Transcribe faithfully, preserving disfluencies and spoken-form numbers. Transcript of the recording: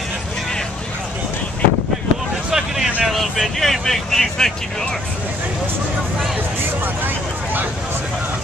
Suck it in there a little bit. You ain't big as you think you are.